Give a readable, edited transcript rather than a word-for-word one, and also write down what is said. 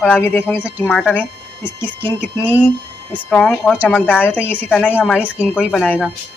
और आप ये देखेंगे जैसे टमाटर है, इसकी स्किन कितनी स्ट्रॉन्ग और चमकदार है, तो ये इसी तरह ही हमारी स्किन को ही बनाएगा।